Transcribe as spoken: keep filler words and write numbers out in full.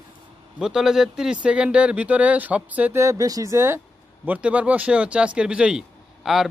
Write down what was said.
বোতলে যে তিরিশ সেকেন্ডের ভিতরে সবচেয়ে বেশি যে ভরতে পারবো সে হচ্ছে আজকের বিজয়ী। আর।